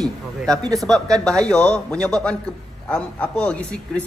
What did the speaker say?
Tapi disebabkan bahaya menyebabkan apa risiko.